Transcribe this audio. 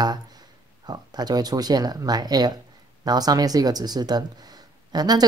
它，好，它就会出现了 My Air，然后上面是一个指示灯。那这。